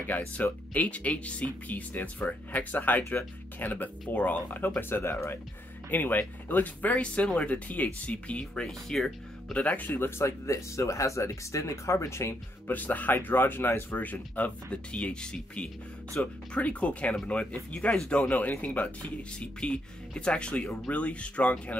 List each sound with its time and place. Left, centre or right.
0.0 s speech: left
5.9 s speech: left
8.6 s speech: centre
9.5 s speech: left
9.9 s speech: left
10.2 s speech: left
12.6 s speech: left
13.9 s speech: left